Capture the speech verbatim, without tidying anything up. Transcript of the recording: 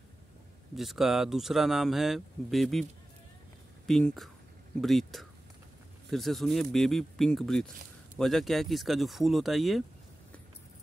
जिसका दूसरा नाम है baby pink breath. फिर से सुनिए, baby pink breath. वजह क्या है कि इसका जो फूल होता है ये।